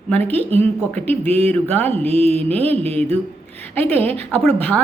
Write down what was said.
మనకి ఇంకొకటి వేరుగా లేనే లేదు. అయితే అప్పుడు.